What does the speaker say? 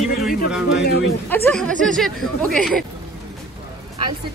Doing what am I doing? Acha, shit. Okay. I'll sit.